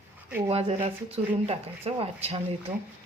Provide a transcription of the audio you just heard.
ओवा जरासं चुरून टाकायचं, वास छान येतो.